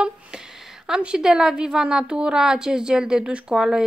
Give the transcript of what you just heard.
Am și de la Viva Natura acest gel de duș cu aloe.